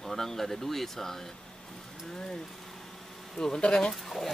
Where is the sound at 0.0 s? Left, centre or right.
Centre.